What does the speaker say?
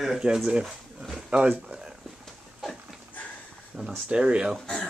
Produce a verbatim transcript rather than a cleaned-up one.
Can't see him. Oh, he's on a stereo.